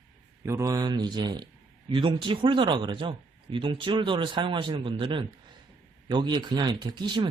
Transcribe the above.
요런 이제 유동찌 홀더라 그러죠. 유동찌 홀더를 사용하시는 분들은 여기에 그냥 이렇게 끼시면.